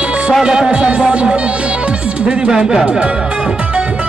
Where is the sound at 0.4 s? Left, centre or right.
Centre.